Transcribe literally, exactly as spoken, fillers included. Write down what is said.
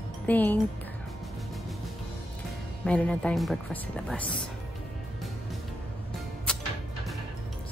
Think meron na tayong breakfast sa labas.